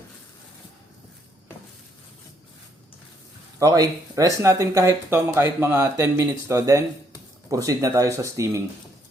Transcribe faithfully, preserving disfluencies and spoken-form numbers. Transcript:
Okay, rest natin kahit to, kahit mga ten minutes to, then proceed na tayo sa steaming.